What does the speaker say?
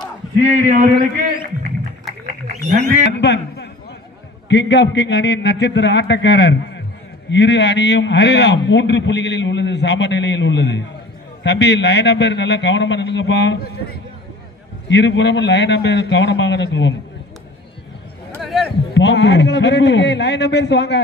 CID அவர்களுக்கு நன்றி. நண்பன் king of king அணியின் நட்சத்திர ஆட்டக்காரர். இரு அணியும் ஹரிராம். 3 புள்ளிகளில் உள்ளது, சமநிலையில் உள்ளது. தம்பி லைன் நம்பர் நல்லா கவனமா நின்னுங்கப்பா. இருபுறமும் லைன் நம்பர் கவனமாக நிற்கவும். லைன் நம்பர்ஸ் வாங்க.